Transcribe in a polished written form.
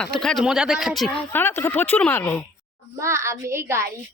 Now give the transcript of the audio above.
তোকে আজ মজা দেখাচ্ছি, দাঁড়া, তোকে প্রচুর মারবো। মা, আমি এই গাড়ি।